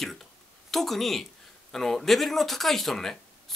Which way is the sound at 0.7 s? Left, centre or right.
Centre.